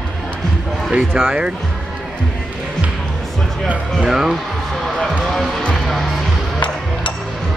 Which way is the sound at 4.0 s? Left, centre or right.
Centre.